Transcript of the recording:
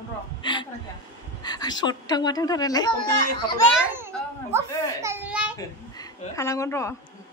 सथां माथांथारालाय। खालामगोन र'।